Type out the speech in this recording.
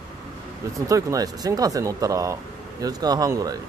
別に遠くないでしょ。新幹線乗ったら4時間半ぐらい。